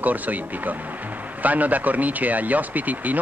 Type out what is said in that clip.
Corso ippico. Fanno da cornice agli ospiti in